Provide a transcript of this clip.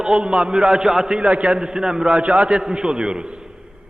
Olma müracaatıyla kendisine müracaat etmiş oluyoruz.